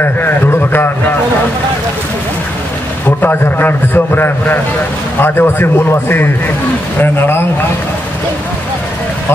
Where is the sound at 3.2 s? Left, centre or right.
Left.